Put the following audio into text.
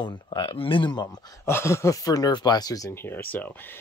Minimum for Nerf blasters in here. So.